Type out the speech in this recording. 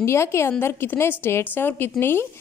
India के अंदर कितने स्टेट्स हैं और कितनी